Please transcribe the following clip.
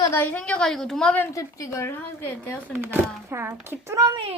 다시 생겨가지고 도마뱀 채찍을 하게 되었습니다. 자, 귀뚜라미.